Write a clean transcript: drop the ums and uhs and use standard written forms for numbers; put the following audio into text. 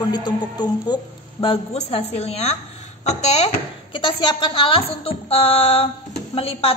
Ditumpuk-tumpuk, bagus hasilnya. Oke, kita siapkan alas untuk melipat.